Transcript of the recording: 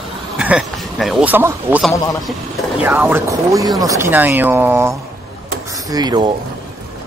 何、王様？王様の話？いやー、俺こういうの好きなんよ。水路。